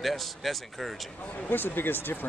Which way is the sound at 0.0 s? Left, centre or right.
Centre.